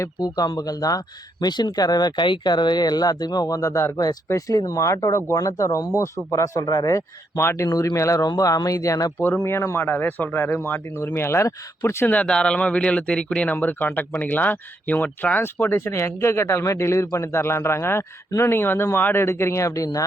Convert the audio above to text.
பூக்காம்புகள் தான். மிஷின் கறவை, கை கறவை எல்லாத்துக்குமே உகந்ததாக இருக்கும். எஸ்பெஷலி இந்த மாட்டோட குணத்தை ரொம்ப சூப்பராக சொல்கிறாரு மாட்டின் உரிமையாளர். ரொம்ப அமைதியான பொறுமையான மாடாகவே சொல்கிறாரு மாட்டின் உரிமையாளர். பிடிச்சிருந்தா தாராளமாக வீடியோவில் தெரியக்கூடிய நம்பருக்கு கான்டாக்ட் பண்ணிக்கலாம். இவங்க டிரான்ஸ்போர்ட்டேஷன் எங்கே கேட்டாலுமே டெலிவரி பண்ணி தரலான்றாங்க. இன்னும் நீங்கள் வந்து மாடு எடுக்கிறீங்க அப்படின்னா.